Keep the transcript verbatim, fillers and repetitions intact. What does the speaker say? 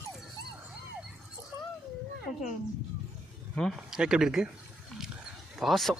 ம், கேக் எப்படி இருக்குது? வாசம்.